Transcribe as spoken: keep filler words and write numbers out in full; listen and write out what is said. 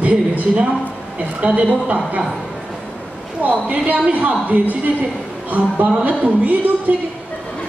ভেবেছিলাম একটা দেব টাকা, পকেটে আমি হাত দিয়েছি দেখে হাত বাড়ালে তুমিই দূর থেকে।